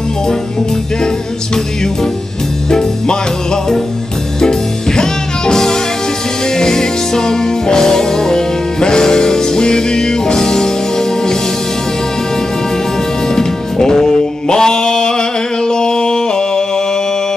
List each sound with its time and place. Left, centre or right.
4.4 s music: left
13.4 s music: centre